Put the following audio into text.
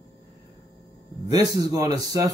This is going to